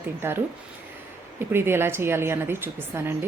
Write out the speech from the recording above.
తింటారు. ఇప్పుడు ఇది ఎలా చేయాలి అన్నది చూపిస్తానండి.